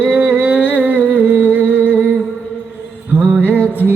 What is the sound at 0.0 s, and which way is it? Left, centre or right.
Music, right.